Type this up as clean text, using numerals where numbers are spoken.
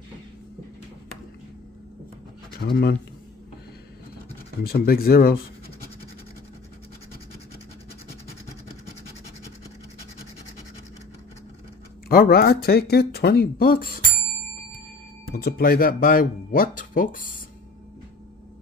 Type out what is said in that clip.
Come on. Give me some big zeros. All right, I take it. 20 bucks. Multiply that by what, folks?